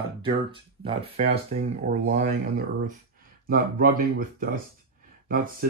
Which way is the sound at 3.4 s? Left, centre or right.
Right.